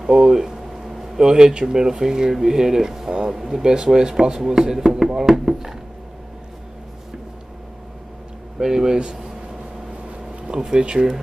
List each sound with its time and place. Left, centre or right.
0.0 s a sound: centre
0.8 s a sound: centre
1.1 s speech: right
3.1 s speech: right
3.3 s speech: centre
4.2 s speech: centre
8.6 s speech: right
10.4 s speech: right